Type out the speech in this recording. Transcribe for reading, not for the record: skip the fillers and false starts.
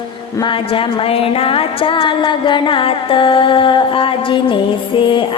माझ्या मैनाच्या लग्नात आजी नेसे.